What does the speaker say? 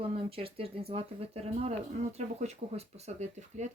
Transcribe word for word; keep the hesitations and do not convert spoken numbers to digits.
Плануємо через тиждень звати ветеринара. Ну, треба хоч когось посадити в клітку.